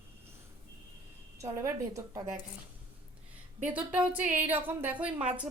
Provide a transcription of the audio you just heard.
চলো এবার ভেতরটা দেখাই। ভেতরটা হচ্ছে এই রকম, দেখো এই মাঝ।